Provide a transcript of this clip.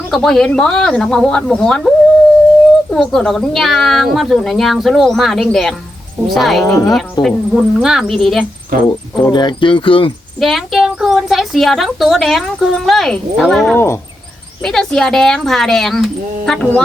ก็บ่เห็นบ่สนักมาหอนบ่หอนบู๊กูเกิดแล้วก็ย่างมาสู่น่ะย่างสโลมาแดงๆผู้ชายแดงๆเป็นหุ่นงามอีดีเด้ ครับ โตแดงจึงครึ่ง แดงเจียงคืนใช้เสียทั้งตัวแดงคืนเลย โอ้ แต่ว่ามีแต่เสียแดงผ้าแดงพัดหัว